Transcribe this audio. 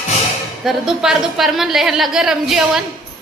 तर दुपार दुपार म्हणलं ह्यांना गरम जेवण.